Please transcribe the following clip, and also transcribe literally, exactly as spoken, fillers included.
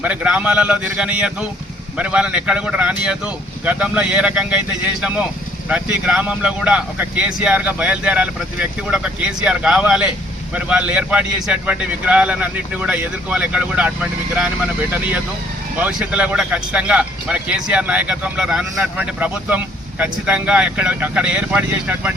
మరి గ్రామాలలో తిరగనీయద్దు, మరి వాళ్ళని ఎక్కడ కూడా రానియద్దు. గతంలో ఏ రకంగా అయితే చేసినామో ప్రతి గ్రామంలో కూడా ఒక కేసీఆర్గా బయలుదేరాలి, ప్రతి వ్యక్తి కూడా ఒక కేసీఆర్ కావాలి. మరి వాళ్ళు ఏర్పాటు చేసేటువంటి విగ్రహాలను అన్నింటినీ కూడా ఎదుర్కోవాలి. ఎక్కడ కూడా అటువంటి విగ్రహాన్ని మనం పెట్టనీయద్దు. భవిష్యత్తులో కూడా ఖచ్చితంగా మన కేసీఆర్ నాయకత్వంలో రానున్నటువంటి ప్రభుత్వం ఖచ్చితంగా ఎక్కడ అక్కడ ఏర్పాటు చేసినటువంటి.